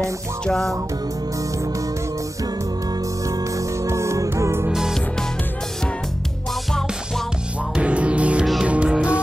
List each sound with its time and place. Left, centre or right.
0.5 s music: centre
3.3 s music: right
7.7 s music: centre